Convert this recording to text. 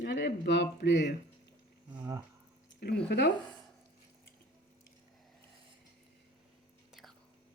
আরে বাপরে, একটু মুখে দাও।